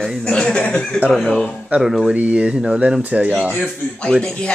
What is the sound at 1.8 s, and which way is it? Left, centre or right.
Speech, centre.